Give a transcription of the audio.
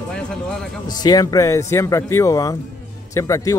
Vaya a saludar acá. Siempre, siempre activo, va. Siempre activo.